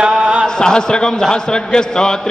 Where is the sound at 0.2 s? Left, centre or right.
Right.